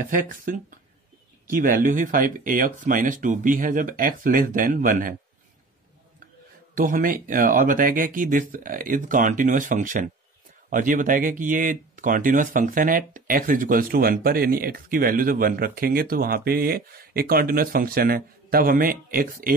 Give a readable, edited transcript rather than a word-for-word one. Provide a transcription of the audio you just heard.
Fx की value ही 5ax minus 2b है जब x less than 1 है। तो हमें और बताया गया कि this is continuous function, और ये बताया गया कि ये कॉन्टिन्यूअस फंक्शन है x is equals to 1 पर, यानी x की वैल्यू जब 1 रखेंगे तो वहां पे ये एक कॉन्टिन्यूअस फंक्शन है। तब हमें x a।